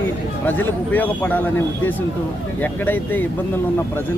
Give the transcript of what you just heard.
ప్రజలకు ఉపయోగపడాలనే ఉద్దేశంతో ఎక్కడైతే ఇబ్బందులు ఉన్న ప్రజలు.